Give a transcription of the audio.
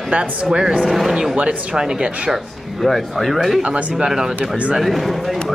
That square is telling you what it's trying to get sharp. Right. Are you ready? Unless you've got it on a different setting. Are you ready?